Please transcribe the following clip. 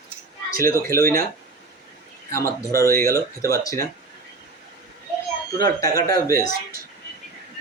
ছেলে তো খেলোই না, আমার ধরা রয়ে গেল, খেতে পারছি না। টোটাল টাকাটা বেস্ট।